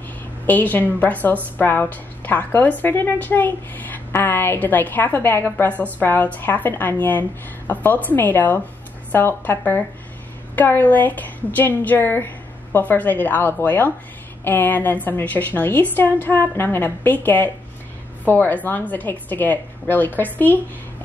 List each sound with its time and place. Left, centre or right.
0.5 s a woman's voice: left